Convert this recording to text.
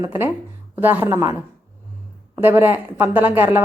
ഉദാഹരണമാണ്. അതേപോലെ പന്തളം കേരള.